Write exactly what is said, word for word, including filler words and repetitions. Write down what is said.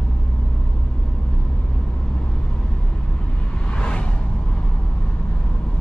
(no speech)